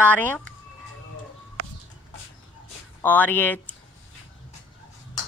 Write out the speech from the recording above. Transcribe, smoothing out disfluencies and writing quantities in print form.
रहे हैं। और ये।